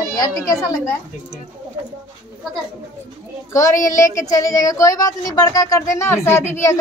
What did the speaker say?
यार तो कैसा लग रहा है? कर ये लेके चले जाएगा, कोई बात नहीं, बड़का कर देना और शादी ब्याह।